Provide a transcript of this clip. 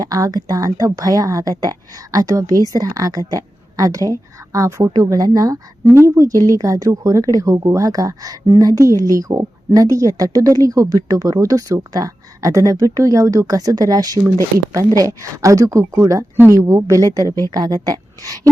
ಆಗತ್ತಾ ಅಂತ ಭಯ ಆಗತ್ತೆ ಅಥವಾ ಬೇಸರ ಆಗತ್ತೆ. ಆದರೆ ಆ ಫೋಟೋಗಳನ್ನು ನೀವು ಎಲ್ಲಿಗಾದರೂ ಹೊರಗಡೆ ಹೋಗುವಾಗ ನದಿಯಲ್ಲಿಯೋ ನದಿಯ ತಟದಲ್ಲಿಯೋ ಬಿಟ್ಟು ಬರೋದು ಸೂಕ್ತ. ಅದನ್ನು ಬಿಟ್ಟು ಯಾವುದು ಕಸದ ರಾಶಿ ಮುಂದೆ ಇಟ್ಟು ಬಂದರೆ ಅದಕ್ಕೂ ಕೂಡ ನೀವು ಬೆಲೆ ತರಬೇಕಾಗತ್ತೆ.